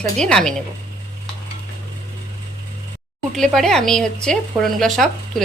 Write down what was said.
দিয়ে নামিয়ে নেব। ফুটলে পারে আমি হচ্ছে ফোড়নগুলো সব তুলে।